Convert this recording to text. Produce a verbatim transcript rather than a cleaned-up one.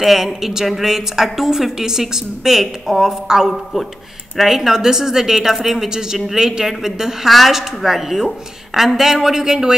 Then it generates a two fifty-six bit of output. Right now this is the data frame which is generated with the hashed value. And then what you can do